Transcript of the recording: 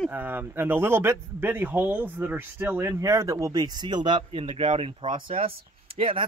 And the little bitty holes that are still in here that will be sealed up in the grouting process. Yeah,